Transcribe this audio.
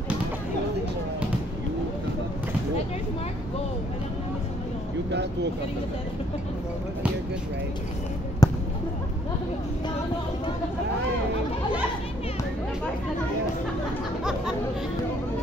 Letters mark, go. Kailangan namin ng ano. You cannot walk. Galing na setter. You're good, right?